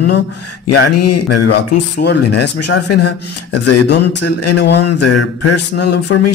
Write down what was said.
يعني ما بيبعتوش صور لناس مش عارفينها. They don't tell anyone their personal information.